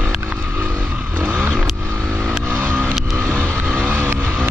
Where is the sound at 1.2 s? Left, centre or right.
Right.